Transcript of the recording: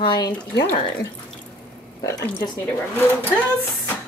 Yarn. But I just need to remove this.